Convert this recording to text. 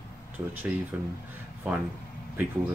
to achieve and find people.